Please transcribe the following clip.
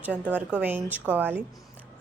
వచ్చేంత వరకు వేయించుకోవాలి.